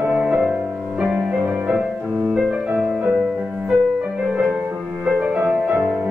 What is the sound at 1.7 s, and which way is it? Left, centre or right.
Music, right.